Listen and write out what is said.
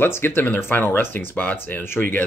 Let's get them in their final resting spots and show you guys.